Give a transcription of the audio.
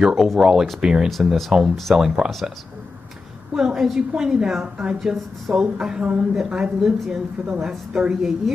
Your overall experience in this home selling process. Well, as you pointed out, I just sold a home that I've lived in for the last 38 years.